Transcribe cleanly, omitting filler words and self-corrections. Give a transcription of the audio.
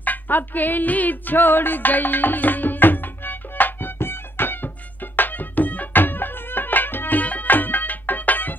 अकेली छोड़ गई।